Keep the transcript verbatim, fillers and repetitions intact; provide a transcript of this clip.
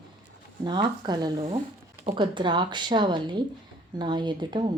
నా కలలో ఒక ద్రాక్షావల్లి నా ఎదుట.